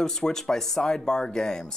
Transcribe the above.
Switch by Sidebar Games.